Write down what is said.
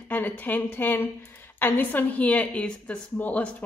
and a 10-10. And this one here is the smallest